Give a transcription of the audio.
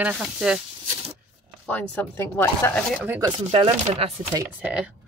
Going to have to find something white. Is that, I think I've got some vellums and acetates here.